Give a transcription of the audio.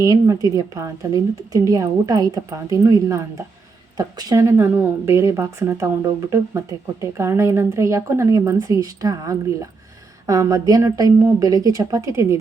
ಏನು ಮಾಡ್ತಿದ್ಯಪ್ಪ ಅಂತಂದು, ಇನ್ನೂ ತಿಂಡಿಯ ಊಟ ಆಯ್ತಪ್ಪ ಅಂತ, ಇನ್ನೂ ಇಲ್ಲ ಅಂದ. ತಕ್ಷಣ ನಾನು ಬೇರೆ ಬಾಕ್ಸನ್ನು ತೊಗೊಂಡೋಗ್ಬಿಟ್ಟು ಮತ್ತೆ ಕೊಟ್ಟೆ. ಕಾರಣ ಏನಂದರೆ, ಯಾಕೋ ನನಗೆ ಮನಸ್ಸಿಗೆ ಇಷ್ಟ ಆಗಲಿಲ್ಲ. ಮಧ್ಯಾಹ್ನ ಟೈಮು ಬೆಳಗ್ಗೆ ಚಪಾತಿ ತಿಂದಿದ್ದೆ.